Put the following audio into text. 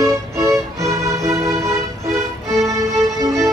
(no speech)